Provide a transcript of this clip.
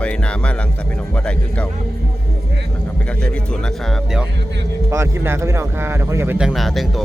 ไปหน้ามาหลังแต่พี่น้องบ่ได้คือเก่า นะครับ เป็นกำลังใจพี่สุนะครับ เดี๋ยว พ้อกันคลิปหน้าครับพี่น้องครับ เดี๋ยวขออนุญาตไปแต่งหน้าแต่งตัว